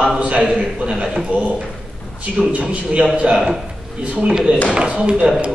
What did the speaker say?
노사이드를 보내가지고 지금 정신의학자 이 서울교대, 서울대학교.